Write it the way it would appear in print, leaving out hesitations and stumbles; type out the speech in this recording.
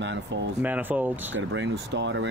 Manifolds. Manifolds. Got a brand new starter.